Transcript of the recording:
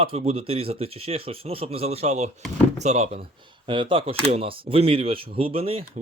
Ви будете різати чи ще щось, ну, щоб не залишало царапин. Також є у нас вимірювач глибини.